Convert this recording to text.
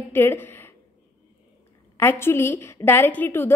Actually directly to the